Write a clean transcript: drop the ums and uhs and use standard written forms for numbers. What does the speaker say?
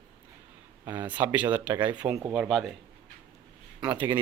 26,000 টাকায় foam cover বাদে আমার থেকে।